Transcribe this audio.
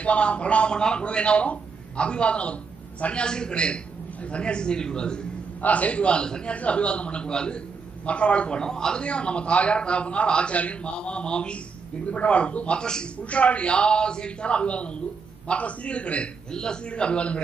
எப்போ நாம் பிரணாமம் பண்ணாலும் கூடவே என்ன வரும்? அபிவாதனம் வரும். சன்னியாசிகள் கிடையாது, சன்னியாசி சேவிக்கக்கூடாது. அதான் சேவிக்கூடாது, சன்னியாசிகள் அபிவாதனம் பண்ணக்கூடாது, மற்ற வாழ்க்கை பண்ணணும். அதுலேயும் நம்ம தாயார், தகப்பனார், ஆச்சாரியன், மாமா, மாமி இப்படிப்பட்ட வாழ் உண்டு. மற்ற புருஷாள் யார் சேவித்தாலும் அபிவாதனம் உண்டு. மற்ற ஸ்திரீகளுக்கு கிடையாது, எல்லா ஸ்திரீகளுக்கும் அபிவாதனம் கிடையாது.